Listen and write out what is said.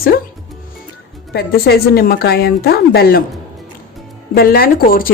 పెద్ద సైజు నిమ్మకాయ అంత బెల్లాన్ని కోర్.